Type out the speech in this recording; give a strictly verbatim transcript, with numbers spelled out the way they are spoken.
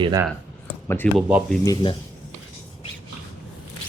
นะมันชื่อว่าบ๊อบรีมิกนะ